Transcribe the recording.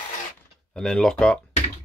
and then lock up.